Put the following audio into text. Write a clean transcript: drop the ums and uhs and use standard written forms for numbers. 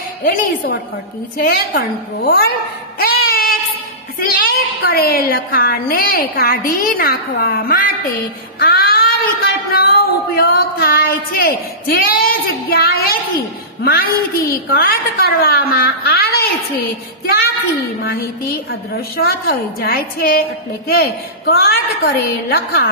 એની shortcut key છે control x. Select કરેલ લખાણને કાઢી નાખવા માટે આ વિકલ્પનો ઉપયોગ થાય છે. જે જગ્યાએથી માહિતી કટ કરવામાં આવે છે ત્યાંથી માહિતી અદૃશ્ય થઈ જાય છે, એટલે કે કટ કરેલ લખાણ.